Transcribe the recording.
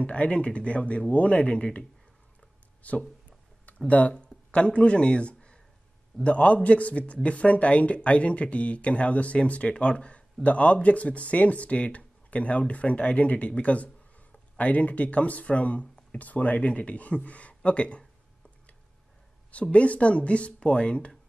Identity, they have their own identity. So the conclusion is the objects with different identity can have the same state, or the objects with same state can have different identity, because identity comes from its own identity. Okay, so based on this point,